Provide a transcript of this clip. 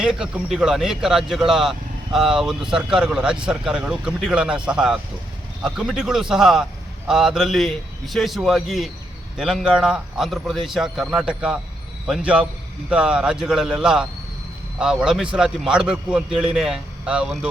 ಅನೇಕ ಕಮಿಟಿಗಳು, ಅನೇಕ ರಾಜ್ಯಗಳ ಒಂದು ಸರ್ಕಾರಗಳು, ರಾಜ್ಯ ಸರ್ಕಾರಗಳು ಕಮಿಟಿಗಳನ್ನು ಸಹ ಹಾಕ್ತು. ಆ ಕಮಿಟಿಗಳು ಸಹ ಅದರಲ್ಲಿ ವಿಶೇಷವಾಗಿ ತೆಲಂಗಾಣ, ಆಂಧ್ರ ಪ್ರದೇಶ, ಕರ್ನಾಟಕ, ಪಂಜಾಬ್ ಇಂಥ ರಾಜ್ಯಗಳಲ್ಲೆಲ್ಲ ಒಳ ಮೀಸಲಾತಿ ಮಾಡಬೇಕು ಅಂತೇಳಿನೇ ಒಂದು.